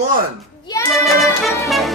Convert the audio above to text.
One. Yeah!